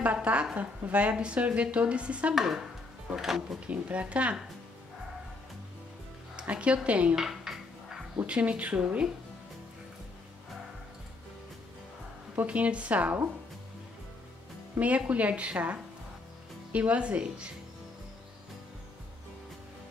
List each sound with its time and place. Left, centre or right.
0.0 s a woman's voice: right
2.3 s speech: centre
3.6 s a woman's voice: right
6.3 s a woman's voice: centre
7.2 s speech: centre
8.3 s a woman's voice: right
12.4 s a woman's voice: right
14.8 s a woman's voice: right